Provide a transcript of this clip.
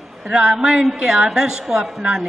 रामायण के आदर्श को अपनाने।